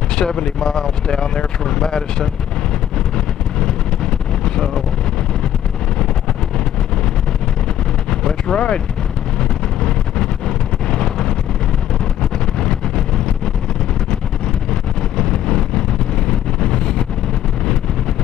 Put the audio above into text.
70 miles down there from Madison. So let's ride.